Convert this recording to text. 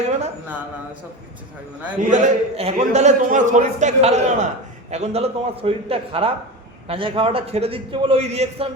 থাকবে না? না না, সব কিছু থাকবে না। তুমি তাহলে এখন তাহলে তোমার শরীরটা খারাপ না, এখন তাহলে তোমার শরীরটা খারাপ, গাঁজা খাওয়াটা ছেড়ে দিচ্ছে বলে ওই রিয়েকশন।